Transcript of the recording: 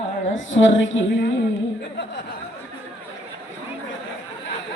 ಸ್ವರ್ಗಿ.